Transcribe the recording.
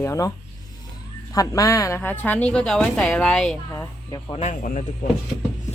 แล้วเนาะ ถัดมานะคะ ชั้นนี้ก็จะเอาไว้ใส่อะไรนะคะ เดี๋ยวขอนั่งก่อนนะทุกคน